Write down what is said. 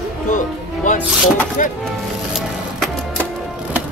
2, 1, 오케이.